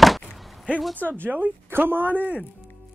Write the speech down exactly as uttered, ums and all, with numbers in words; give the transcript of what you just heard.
Hey, what's up, Joey? Come on in.